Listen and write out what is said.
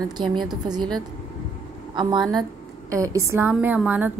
की अहमियत व फजीलत। अमानत, इस्लाम में अमानत।